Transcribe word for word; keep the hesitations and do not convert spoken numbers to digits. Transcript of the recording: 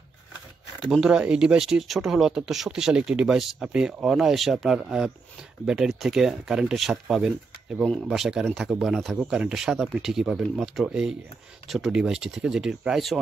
তো বন্ধুরা, এই ডিভাইসটি ছোট হলেও অত্যন্ত শক্তিশালী একটি ডিভাইস। আপনি অনায়াসে আপনার ব্যাটারি থেকে কারেন্টের স্বাদ পাবেন এবং বাসায় কারেন্ট থাকুক বা না থাকুক, কারেন্টের স্বাদ আপনি ঠিকই পাবেন মাত্র এই ছোট্ট ডিভাইসটি থেকে, যেটির প্রাইস।